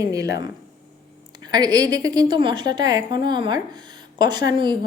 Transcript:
নিলাম। আর এই দিকে কিন্তু মশলাটা এখনও আমার কষানোই।